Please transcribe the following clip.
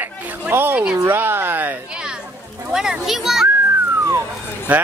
All right. Yeah. Winner. He won.